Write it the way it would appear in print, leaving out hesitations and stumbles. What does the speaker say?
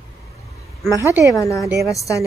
ಮಹಾದೇವನ ದೇವಸ್ಥಾನ.